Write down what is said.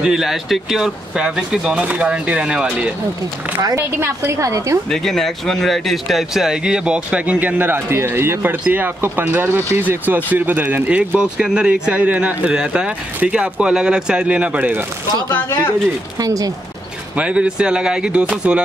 जी, elastic की और fabric की दोनों की गारंटी रहने वाली है। ओके, वैरायटी मैं आपको दिखा देती हूँ। देखिए next one variety इस टाइप से आएगी, ये बॉक्स पैकिंग के अंदर आती है। ये पड़ती है आपको 15 रुपये पीस, 180 रुपये दर्जन। एक बॉक्स के अंदर एक साइज रहता है, ठीक है, आपको अलग अलग साइज लेना पड़ेगा। ठीक है। ठीक है जी। हाँ जी। वहीं फिर इससे अलग आएगी 216।